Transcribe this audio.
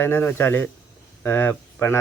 പറയുന്നതെന്ന് വെച്ചാൽ.